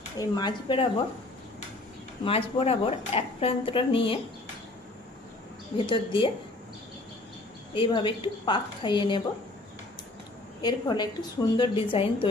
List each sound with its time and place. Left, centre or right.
0.2 s speech: centre
2.2 s a woman's voice: left
5.7 s a woman's voice: centre
7.7 s a woman's voice: left
10.6 s a woman's voice: centre